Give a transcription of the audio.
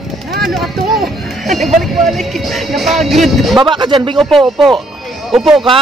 Ano ato? Nagbalik-balik. Napagod. Baba ka dyan, Bing. Upo, upo. Upo ka.